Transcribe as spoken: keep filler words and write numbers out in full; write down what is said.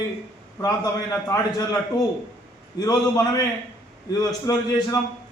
ప్రాంతమైన తాడిచెర్ల టూ ఈరోజు మనమే ఇది ఎక్స్ప్లోర్ చేసినాం.